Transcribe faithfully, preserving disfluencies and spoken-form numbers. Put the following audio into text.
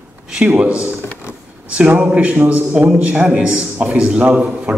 She was Sri Ramakrishna's own chalice of his love for.